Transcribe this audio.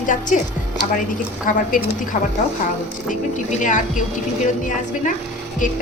যাচ্ছে, আবার এদিকে খাবার পেট ভর্তি খাবারটাও খাওয়া হচ্ছে। দেখবেন টিফিনে আর কেউ টিফিন ফেরত নিয়ে আসবে না। কেকটা।